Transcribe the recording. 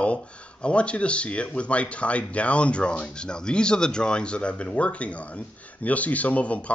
I want you to see it with my tied down drawings. Now, these are the drawings that I've been working on, and you'll see some of them pop.